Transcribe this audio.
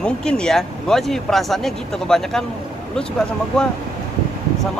Mungkin ya, gua sih perasaannya gitu. Kebanyakan lu suka sama gua sama.